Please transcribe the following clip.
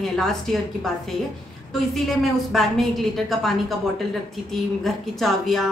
है, last year की बात है ये। तो इसीलिए मैं उस बैग में 1 लीटर का पानी का बॉटल रखती थी, घर की चाबियाँ।